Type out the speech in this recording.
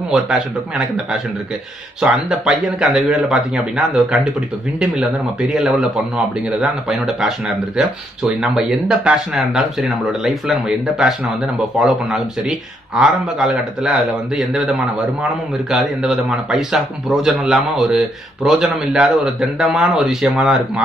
ஒரு பேஷன் இருக்கும், எனக்கு இந்த பேஷன் இருக்கு. ஸோ அந்த பையனுக்கு அந்த வீடியோல பாத்தீங்க அப்படின்னா அந்த ஒரு கண்டுபிடிப்பு விண்டு மில்ல வந்து நம்ம பெரிய லெவல்ல பண்ணோம் அப்படிங்கிறது அந்த பையனோட பேஷனா இருந்திருக்கு. ஸோ நம்ம எந்த பேஷனா இருந்தாலும் சரி, நம்மளோட லைஃப்ல நம்ம எந்த பேஷனை வந்து நம்ம ஃபாலோ பண்ணாலும் சரி, ஆரம்ப காலகட்டத்தில் அதுல வந்து எந்த விதமான வருமானமும் இருக்காது, எந்த விதமான பைசாக்கும் புரோஜனம் இல்லாம ஒரு புரோஜனம் இல்லாத ஒரு தண்டமான ஒரு விஷயமா தான் இருக்கும்.